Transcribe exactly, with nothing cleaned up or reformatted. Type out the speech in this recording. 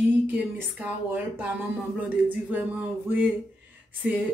Ke Miss Carole pa manman Blondedy vrèman vre. Se.